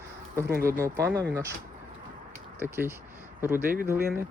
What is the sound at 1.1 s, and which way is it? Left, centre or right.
Speech, right.